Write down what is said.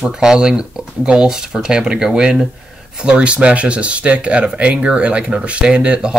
Were causing goals for Tampa to go in. Fleury smashes his stick out of anger, and I can understand it. The